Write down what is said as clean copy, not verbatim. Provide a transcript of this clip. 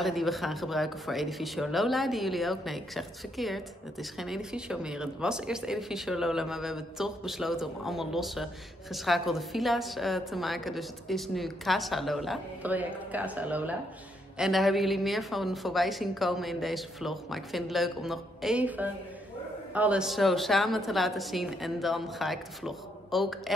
Die we gaan gebruiken voor Edificio Lola, die jullie ook... Nee, ik zeg het verkeerd. Het is geen Edificio meer. Het was eerst Edificio Lola, maar we hebben toch besloten om allemaal losse geschakelde villa's te maken. Dus het is nu Casa Lola, project Casa Lola. En daar hebben jullie meer van voorbij zien komen in deze vlog. Maar ik vind het leuk om nog even alles zo samen te laten zien. En dan ga ik de vlog ook echt.